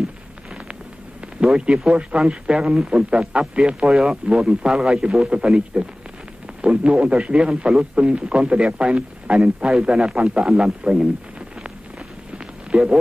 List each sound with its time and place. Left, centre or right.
1.4 s a man's voice: centre
12.7 s speech: right